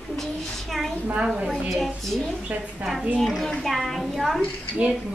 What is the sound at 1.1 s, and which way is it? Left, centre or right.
Speech, centre.